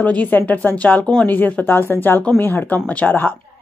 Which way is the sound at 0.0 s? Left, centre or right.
Left.